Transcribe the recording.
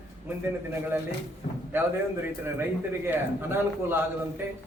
ಮುಂದಿನ ದಿನಗಳಲ್ಲಿ ಯಾವುದೇ ಒಂದು ರೀತಿಯ ರೈತರಿಗೆ ಅನಾನುಕೂಲ ಆಗದಂತೆ.